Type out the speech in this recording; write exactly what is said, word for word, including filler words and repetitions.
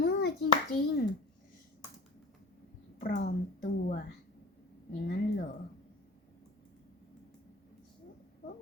เมื่อจริงๆ ปลอมตัว อย่างนั้นเหรอ